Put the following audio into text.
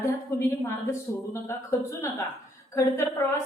अर्ध्यात कुणीही मार्ग सोडू नका, खचू नका. खडतर प्रवास.